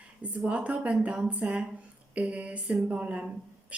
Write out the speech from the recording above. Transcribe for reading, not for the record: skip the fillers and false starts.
Złoto będące symbolem.